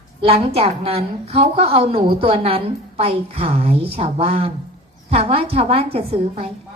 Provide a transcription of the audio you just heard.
หลังจากนั้นเขาก็เอาหนูตัวนั้นไปขายชาวบ้าน ถามว่าชาวบ้านจะซื้อไหม?